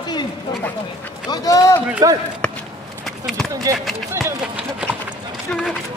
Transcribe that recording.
Doi, dăm!